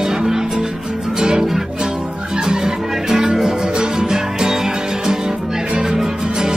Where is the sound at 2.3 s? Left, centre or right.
Centre.